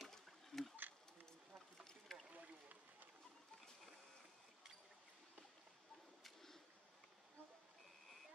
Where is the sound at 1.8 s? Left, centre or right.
Centre.